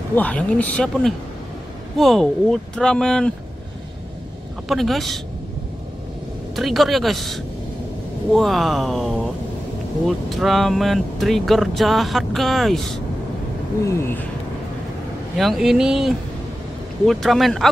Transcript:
Wah, yang ini siapa nih? Wow, Ultraman apa nih guys? Trigger ya guys. Wow, Ultraman Trigger jahat guys. Wih. Yang ini Ultraman.